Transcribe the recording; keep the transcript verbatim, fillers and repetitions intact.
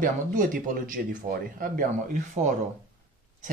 Abbiamo due tipologie di fori. Abbiamo il foro.